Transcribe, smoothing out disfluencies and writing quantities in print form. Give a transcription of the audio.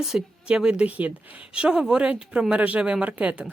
Суттєвий дохід. Що говорять про мережевий маркетинг?